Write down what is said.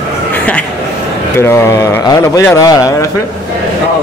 Pero ahora lo podría grabar, a ver, Alfred.